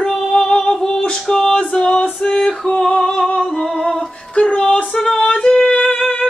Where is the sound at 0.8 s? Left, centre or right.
Centre.